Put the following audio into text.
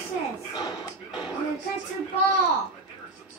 And catch a ball.